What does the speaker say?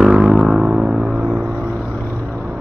(no speech)